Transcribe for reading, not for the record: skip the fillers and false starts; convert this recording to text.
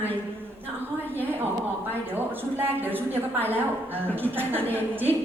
นะอ๋อเฮียให้ออกก็ออกไปเดี๋ยวชุดแรกเดี๋ยวชุดเดียวก็ไปแล้ว เออ คิดแค่นั้นเองจริง